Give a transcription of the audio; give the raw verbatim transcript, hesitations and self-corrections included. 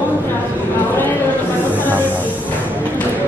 Ahora.